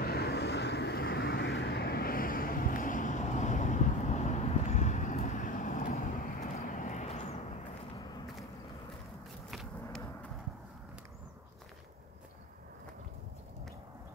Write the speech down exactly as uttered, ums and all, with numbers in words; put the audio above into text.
(no speech)